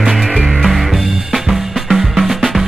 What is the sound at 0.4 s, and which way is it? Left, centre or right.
Music, centre.